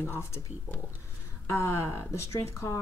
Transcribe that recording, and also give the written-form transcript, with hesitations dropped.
Off to people. The Strength card.